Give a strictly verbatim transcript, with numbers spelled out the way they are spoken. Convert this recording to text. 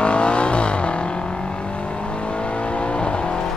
(no speech)